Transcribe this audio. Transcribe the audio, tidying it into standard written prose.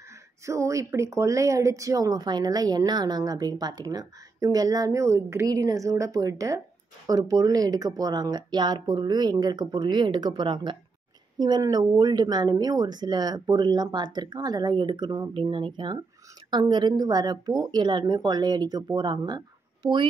So இப்படி கொள்ளையடித்து அவங்க ஃபைனலாக என்ன ஆனாங்க அப்படின்னு பார்த்தீங்கன்னா, இவங்க எல்லாருமே ஒரு க்ரீடினஸோடு போயிட்டு ஒரு பொருளை எடுக்க போகிறாங்க. யார் பொருளையும் எங்கே இருக்க பொருளையும் எடுக்க போகிறாங்க. ஈவன் அந்த ஓல்டு மேனுமே ஒரு சில பொருள்லாம் பார்த்துருக்கான், அதெல்லாம் எடுக்கணும் அப்படின்னு நினைக்கிறான். அங்கேருந்து வரப்போ எல்லாருமே கொள்ளையடிக்க போகிறாங்க. போய்.